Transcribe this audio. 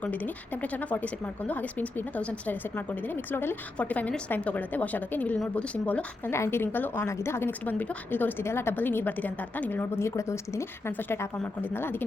ಮಾಡ್ಕೊಂಡಿದ್ದೀನಿ. ಟೆಂಪ್ರೇಚರ್ನ 40 ಸೆಟ್ ಮಾಡ್ಕೊಂಡು, ಹಾಗೆ ಸ್ಪಿನ್ ಸ್ಪೀಡ್ನ 1000 ಸೆಟ್ ಮಾಡ್ಕೊಂಡಿದ್ದೀನಿ. ಮಿಕ್ಸ್ ಲೋಡಲ್ಲಿ 45 ಮಿನಿಟ್ಸ್ ಟೈಮ್ ತೊಗೊಳುತ್ತೆ ವಾಶ್ ಆಗೋಕ್ಕೆ. ನೀವು ಇಲ್ಲಿ ನೋಡ್ಬೋದು, ಸಿಂಬಾಲು ಅಂದರೆ ಆಂಟಿ ರಿಂಕಲ್ ಆನ್ ಆಗಿದೆ. ಹಾಗೆ ನೆಕ್ಸ್ಟ್ ಬಂದುಬಿಟ್ಟು ಇಲ್ಲಿ ತೋರಿಸ್ತಿದೆ ಅಲ್ಲ, ಟಬ್ಬಲ್ಲಿ ನೀರು ಬರ್ತಿದೆ ಅಂತ ಅರ್ಥ. ನೀವು ಇಲ್ಲಿ ನೋಡ್ಬೋದು, ನೀರು ಕೂಡ ತೋರಿಸ್ತಿದ್ದೀನಿ. ನಾನು first tap on ಮಾಡ್ಕೊಂಡಿದ್ನಲ್ಲ, ಅದಕ್ಕೆ.